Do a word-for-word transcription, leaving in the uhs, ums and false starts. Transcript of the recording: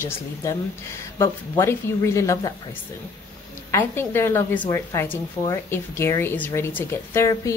Just leave them. But what if you really love that person? I think their love is worth fighting for if Gary is ready to get therapy.